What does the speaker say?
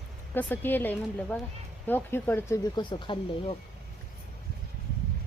कसं केलंय म्हणलं बघा. हो, इकडचं बी कसं खाल्लंय हो.